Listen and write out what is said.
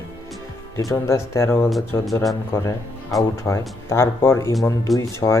লিটন দাস 13 বলে 14 রান করে আউট হয়। তারপর ইমন 2 6।